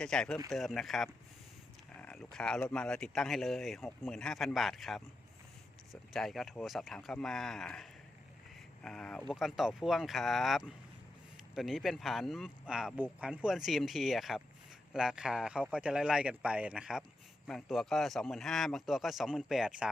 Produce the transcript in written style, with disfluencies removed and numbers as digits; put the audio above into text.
ช้จ่ายเพิ่มเติมนะครับ ลูกค้าเอารถมาเราติดตั้งให้เลย 65,000 บาทครับ สนใจก็โทรสอบถามเข้ามา อุปกรณ์ต่อพ่วงครับ ตัวนี้เป็นผาน บุกผานพ่วน CMT อะครับ ราคาเขาก็จะไล่ๆกันไปนะครับ บางตัวก็ 25,000 บางตัวก็ 28,000